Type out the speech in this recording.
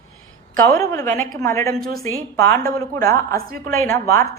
కౌరవులు వెనక్కి మళ్ళడం చూసి పాండవులు కూడా అశ్వికులైన వార్త.